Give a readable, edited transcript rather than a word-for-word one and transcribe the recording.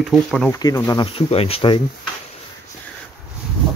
Hauptbahnhof gehen und dann nach Zug einsteigen.